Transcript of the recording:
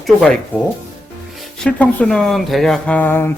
욕조가 있고 실평수는 대략 한